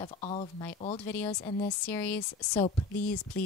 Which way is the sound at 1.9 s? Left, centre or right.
Centre.